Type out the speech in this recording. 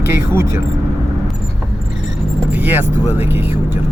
Великий Хутір. В'їзд у Великий Хутір.